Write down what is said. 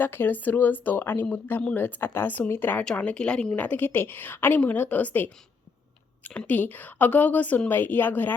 खेळ सुरू असतो आणि मुद्दामूनच आता सुमित्रा जानकीला रिंगणात घेते आणि म्हणत असते ती, अगं अगं सुनबाई, या घरात.